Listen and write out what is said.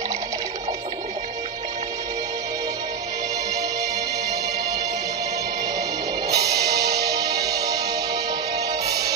(no speech)